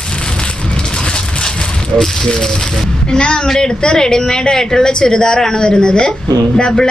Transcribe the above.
പിന്നെ നമ്മുടെ അടുത്ത് റെഡിമെയ്ഡ് ആയിട്ടുള്ള ചുരിദാറാണ് വരുന്നത്. ഡബിൾ.